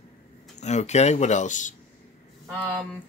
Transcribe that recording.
Okay, what else?